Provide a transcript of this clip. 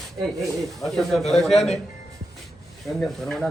એ એ એ. અશોક ઘરે છે ને? એમને ઘરમાં.